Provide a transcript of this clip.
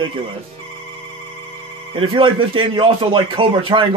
Ridiculous. And if you like this game, you also like Cobra Triangle.